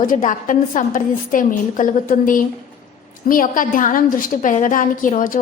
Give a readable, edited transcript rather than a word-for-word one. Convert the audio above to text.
డాక్టర్ను సంప్రదిస్తే మేలు కలుగుతుంది. మీ యొక్క ధ్యానం దృష్టి పెరగడానికి ఈరోజు.